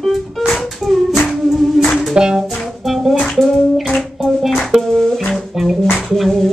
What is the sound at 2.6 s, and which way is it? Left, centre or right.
Music, centre.